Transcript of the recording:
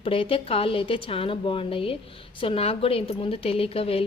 ఇప్పుడైతే కాళ్ళు అయితే చాలా బాగున్నాయి. సో నాకు కూడా ఇంతకుముందు తెలియక వేలు.